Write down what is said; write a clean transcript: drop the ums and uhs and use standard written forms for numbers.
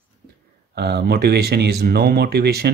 Motivation is no motivation.